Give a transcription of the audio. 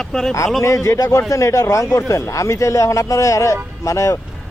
আপনি যেটা করছেন এটা রং করছেন। আমি চাইলে এখন আপনারা আরে মানে।